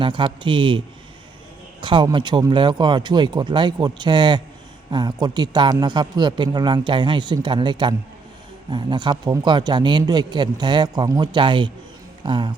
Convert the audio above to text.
นะครับที่ เข้ามาชมแล้วก็ช่วยกดไลค์กดแชร์ กดติดตามนะครับ เพื่อเป็นกำลังใจให้ซึ่งกันและกัน นะครับ ผมก็จะเน้นด้วยแก่นแท้ของหัวใจ